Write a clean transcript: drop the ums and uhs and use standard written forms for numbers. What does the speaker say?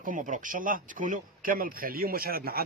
مبروك، ان شاء الله تكونوا كامل بخير. اليوم واش عندنا؟